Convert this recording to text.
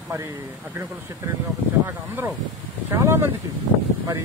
మరి అగ్నికుల క్షత్రియులు కావచ్చు, అలాగ అందరూ చాలా మందికి మరి.